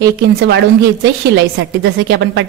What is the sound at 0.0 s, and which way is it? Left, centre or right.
A woman's voice, right.